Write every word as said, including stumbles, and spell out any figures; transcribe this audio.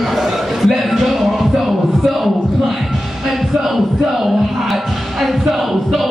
Let's go. I'm so, so hot. I'm so, so hot. I'm so, so.